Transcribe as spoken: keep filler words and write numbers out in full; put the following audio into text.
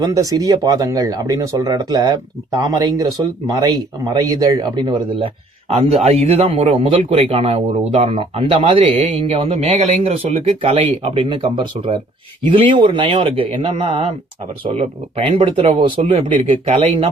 சிவந்த சிறிய பாதங்கள் அப்படின்னு சொல்ற இடத்துல தாமரைங்கிற சொல் மறை, மறையிதழ் அப்படின்னு வருது இல்ல, அந்த இதுதான் முற- முதல் குறைக்கான ஒரு உதாரணம். அந்த மாதிரி இங்க வந்து மேகலைங்கிற சொல்லுக்கு கலை அப்படின்னு கம்பர் சொல்றாரு. இதுலயும் ஒரு நயம் இருக்கு. என்னன்னா அவர் சொல்ல பயன்படுத்துற சொல்லு எப்படி இருக்கு, கலைன்னா.